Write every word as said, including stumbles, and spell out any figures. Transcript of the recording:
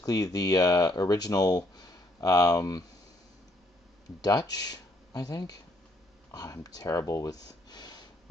The uh, original um, Dutch, I think. Oh, I'm terrible with.